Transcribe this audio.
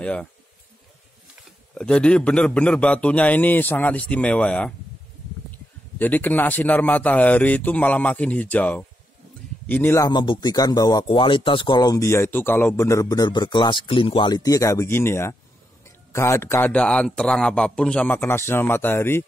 Ya. Jadi benar-benar batunya ini sangat istimewa ya. Jadi kena sinar matahari itu malah makin hijau. Inilah membuktikan bahwa kualitas Kolombia itu kalau benar-benar berkelas clean quality kayak begini ya. Keadaan terang apapun sama kena sinar matahari.